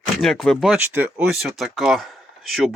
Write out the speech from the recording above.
Як ви бачите, ось отака, що.